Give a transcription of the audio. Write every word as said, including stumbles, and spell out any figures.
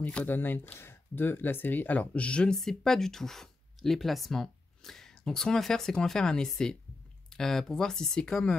Code online de la série. Alors, je ne sais pas du tout les placements. Donc, ce qu'on va faire, c'est qu'on va faire un essai euh, pour voir si c'est comme...